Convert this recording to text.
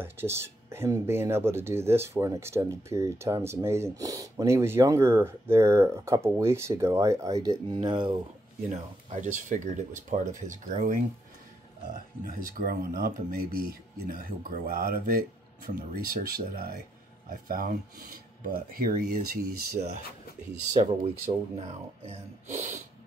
Just him being able to do this for an extended period of time is amazing. When he was younger there a couple weeks ago, I didn't know, you know, I just figured it was part of his growing, you know, his growing up, and maybe, you know, he'll grow out of it from the research that I found. But here he is, he's several weeks old now, and